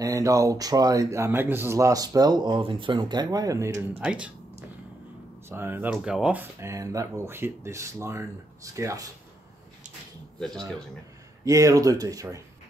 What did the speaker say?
And I'll try Magnus's last spell of Infernal Gateway. I need an 8. So that'll go off, and that will hit this lone scout. That just kills him, yeah? Yeah, it'll do D3.